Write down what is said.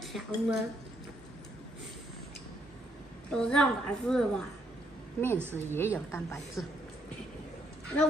强吗？有蛋白质吧？面食也有蛋白质。那。